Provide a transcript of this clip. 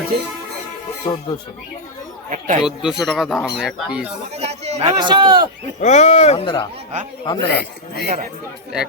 1400। 1400 টাকা দাম এক পিস। আন্ধ্রা, আন্ধ্রা। এক।